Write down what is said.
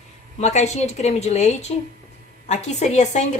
Uma caixinha de creme de leite. Aqui seria 100